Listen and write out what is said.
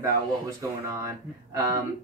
About what was going on.